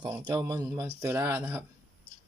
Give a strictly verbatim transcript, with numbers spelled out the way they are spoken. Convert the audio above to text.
ของเจ้ามอนมอนสเตอร่านะครับ